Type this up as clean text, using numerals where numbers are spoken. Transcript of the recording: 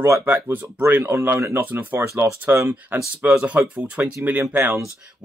Right back was brilliant on loan at Nottingham Forest last term, and Spurs are hopeful £20 million.